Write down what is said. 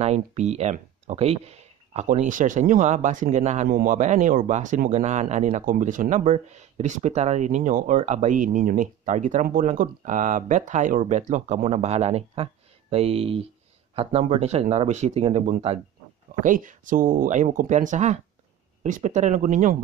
9 PM. Okay? Ako ning i-share sa inyo ha, basin ganahan mo moabay ani or basin mo ganahan ani na combination number, respetaran ninyo or abayin ninyo ni. Target rumble lang gud, bet high or bet low, kamo na bahala ni ha. Kay hot number ni siya, narabay city nga buntag. Okay? So ayaw mo kumpiyansa ha. Respetaran lang gud ninyo.